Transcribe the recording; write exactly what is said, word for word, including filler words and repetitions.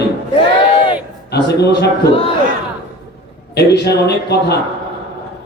আছে কোনো স্বার্থ? এ বিষয়ে অনেক কথা।